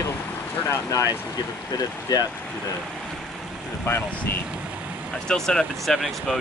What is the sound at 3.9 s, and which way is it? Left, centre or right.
Speech, left.